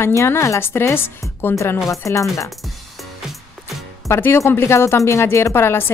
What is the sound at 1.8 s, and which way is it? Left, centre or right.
Speech, left.